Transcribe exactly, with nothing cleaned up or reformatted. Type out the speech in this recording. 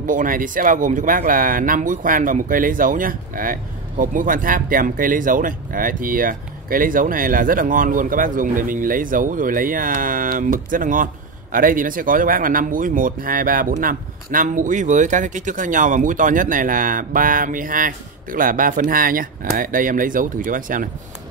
Bộ này thì sẽ bao gồm cho các bác là năm mũi khoan và một cây lấy dấu nhá. Đấy, hộp mũi khoan tháp kèm cây lấy dấu này. Đấy thì cây lấy dấu này là rất là ngon luôn, các bác dùng để mình lấy dấu rồi lấy uh, mực rất là ngon. Ở đây thì nó sẽ có cho bác là năm mũi, một, hai, ba, bốn, năm. năm mũi với các cái kích thước khác nhau, và mũi to nhất này là ba mươi hai, tức là ba phân hai nhá. Đấy, đây em lấy dấu thử cho bác xem này.